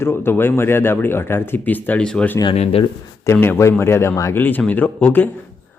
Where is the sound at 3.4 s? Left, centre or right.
Left.